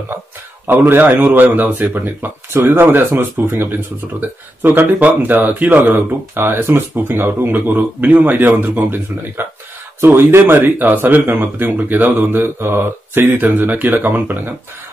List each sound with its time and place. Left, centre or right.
0.7 s speech: right